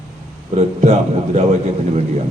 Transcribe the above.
ഒരൊറ്റ മുദ്രാവാക്യത്തിന് വേണ്ടിയാണ്.